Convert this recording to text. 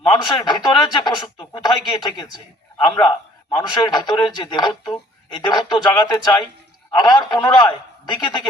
মানুষের ভিতরের যে পশুত্ব কোথায় গিয়ে ঠেকেছে। আমরা মানুষের ভিতরের যে দেবত্ব, এই দেবত্ব জাগাতে চাই। আবার পুনরায় দিকে দিকে।